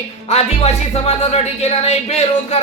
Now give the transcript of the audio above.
आदिवासी समाजासाठी केला नाही, बेरोजगार.